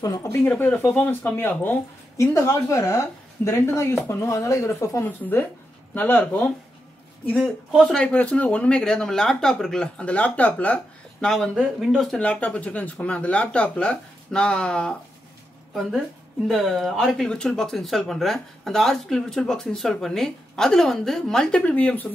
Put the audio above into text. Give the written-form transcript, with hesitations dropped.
பண்ணும். அப்படிங்கிறப்ப இதோட பெர்ஃபார்மன்ஸ் கம்மியாகும். இந்த ஹார்ட்வேரை இந்த ரெண்டு தான் யூஸ் பண்ணும். அதனால இதோட பெர்ஃபார்மன்ஸ் வந்து நல்லா இருக்கும். இது ஹோஸ்ட் ஹைப்பர்வைசர் ஒன்றுமே கிடையாது. நம்ம லேப்டாப் இருக்குல்ல, அந்த லேப்டாப்பில் நான் வந்து விண்டோஸ் 10 லேப்டாப் வச்சிருக்கேன்னு வச்சுக்கோங்க. அந்த லேப்டாப்பில் நான் வந்து இந்த Oracle virtual box install பண்ணுறேன். அந்த Oracle virtual box install பண்ணி அதில் வந்து மல்டிபிள் விஎம்ஸ் வந்து